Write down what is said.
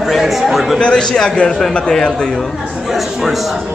Friends or good Pero is she a girlfriend material to you? Yes, of course.